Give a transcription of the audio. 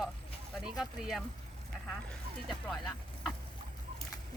ตอนนี้ก็เตรียมนะคะ ที่จะปล่อยละ